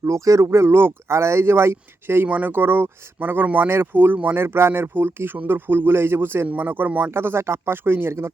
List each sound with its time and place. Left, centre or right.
0.0 s speech: right
2.2 s speech: right
7.1 s speech: right